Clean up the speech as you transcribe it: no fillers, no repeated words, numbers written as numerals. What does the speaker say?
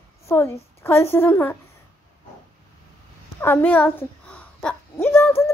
Sol üst. Karıştırma. Abi bir altın. Ya 100 altını.